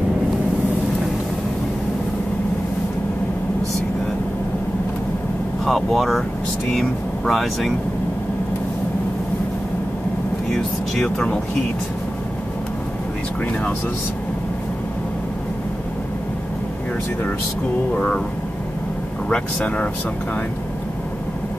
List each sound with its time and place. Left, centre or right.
5.7 s speech: centre
10.5 s speech: centre
17.9 s speech: left
19.2 s speech: left